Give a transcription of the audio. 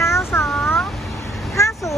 92 50